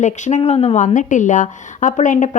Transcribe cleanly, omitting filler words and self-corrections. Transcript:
ലക്ഷണങ്ങളൊന്നും വന്നിട്ടില്ല. അപ്പോൾ എൻ്റെ